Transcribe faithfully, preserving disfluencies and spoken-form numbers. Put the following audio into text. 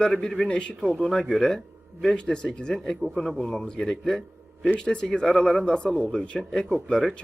Birbirine eşit olduğuna göre beş ile sekizin ekokunu bulmamız gerekli. beş ile sekiz aralarında asal olduğu için ekokları